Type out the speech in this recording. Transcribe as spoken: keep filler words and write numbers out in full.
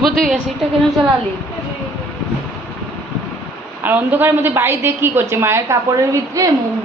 তুই এসিটা কেন চালালি? আর অন্ধকারের মধ্যে বাড়ি দিয়ে কি করছে? মায়ের কাপড়ের ভিতরে মুখ।